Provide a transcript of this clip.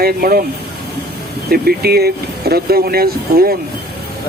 आहेत, म्हणून ते BT act रद्द होऊन.